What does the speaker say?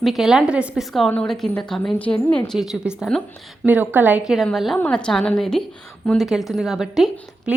మీకు ఎలాంటి రెసిపీస్ కావాలన్నా కూడా కింద కమెంట్ చేయండి, నేను చేసి చూపిస్తాను. మీరు ఒక్క లైక్ చేయడం వల్ల మన ఛానల్ అనేది ముందుకెళ్తుంది కాబట్టి ప్లీజ్.